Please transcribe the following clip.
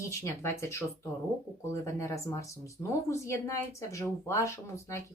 Січня 26-го року, коли Венера з Марсом знову з'єднаються вже у вашому знакі.